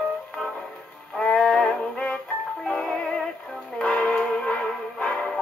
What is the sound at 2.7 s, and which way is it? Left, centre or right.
Music, centre.